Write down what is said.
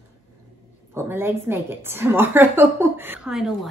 Hope my legs make it tomorrow. Kind of